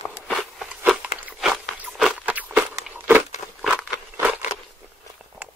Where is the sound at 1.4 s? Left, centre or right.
Centre.